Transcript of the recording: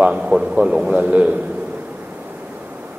บางคนก็หลงระเริง